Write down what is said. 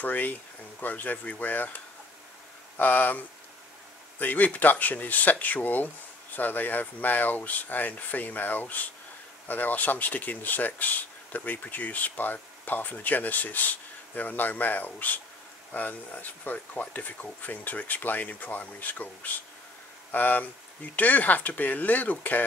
Free and grows everywhere. The reproduction is sexual, so they have males and females. There are some stick insects that reproduce by parthenogenesis. There are no males, and that's a very quite difficult thing to explain in primary schools. You do have to be a little careful.